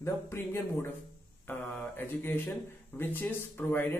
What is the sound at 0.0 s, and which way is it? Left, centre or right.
A man's voice, left.